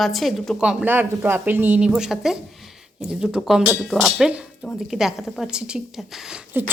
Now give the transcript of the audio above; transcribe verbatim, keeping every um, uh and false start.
আছে, দুটো কমলা আর দুটো আপেল নিয়ে নিব সাথে। এই যে দুটো কমলা দুটো আপেল, তোমাদেরকে দেখাতে পারছি ঠিকঠাক তো।